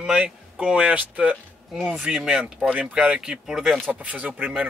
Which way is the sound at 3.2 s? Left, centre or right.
Centre.